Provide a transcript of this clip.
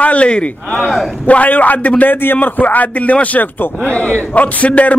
La yidhi waxay u cadibneed iyo markuu caadilnimo sheegto codsi dheer.